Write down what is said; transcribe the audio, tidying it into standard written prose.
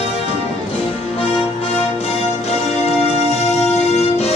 (no speech)